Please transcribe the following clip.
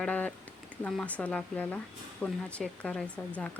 मसाला आपल्याला पुन्हा चेक करायचा. झाकण.